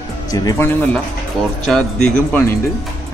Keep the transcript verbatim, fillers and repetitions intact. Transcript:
ചെറിയ പണിയൊന്നുമല്ല, കുറച്ചധികം പണിയുണ്ട്.